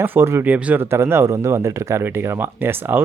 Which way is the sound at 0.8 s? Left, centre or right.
Right.